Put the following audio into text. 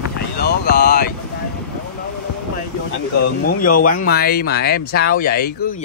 Chạy lố rồi. Anh Cường muốn vô quán mây mà em sao vậy? Cứ.